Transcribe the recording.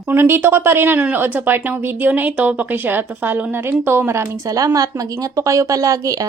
Kung nandito ka pa rin nanonood sa part ng video na ito, pakishare at follow na rin to. Maraming salamat. Mag-ingat po kayo palagi.